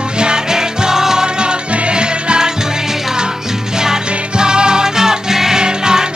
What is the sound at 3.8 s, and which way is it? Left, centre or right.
Music, right.